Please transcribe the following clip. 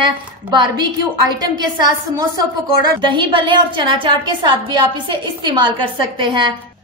Barbecue item के साथ समोसा, पकौड़ा, दही भल्ले और चना चाट के साथ भी आप इसे इस्तेमाल कर सकते हैं।